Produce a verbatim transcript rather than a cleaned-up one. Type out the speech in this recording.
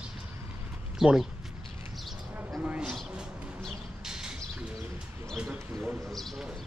Good morning. Good morning.